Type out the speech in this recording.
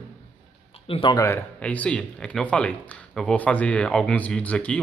Então, galera, é isso aí. É que nem eu falei. Eu vou fazer alguns vídeos aqui.